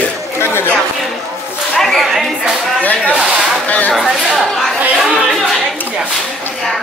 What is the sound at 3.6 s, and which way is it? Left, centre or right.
Speech, left.